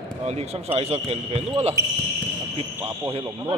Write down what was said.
League hrang hrang ah hi chuan khel ve nual a, a clip ah pawh hian awm nual.